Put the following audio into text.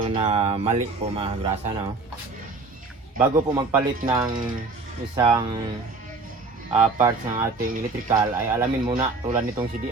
Na mali po, mga kagrasa, no? Bago po magpalit ng isang parts ng ating electrical ay alamin muna, tulad nitong CDI.